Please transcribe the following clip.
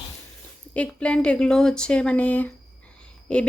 Egg plant এগুলো হচ্ছে মানে এই।